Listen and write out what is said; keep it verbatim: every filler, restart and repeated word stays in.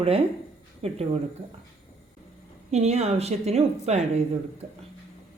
കൂടെ ഇട്ട് കൊടുക്കുക. ഇനി ആവശ്യത്തിന് ഉപ്പ് ആഡ് ചെയ്ത് കൊടുക്കുക.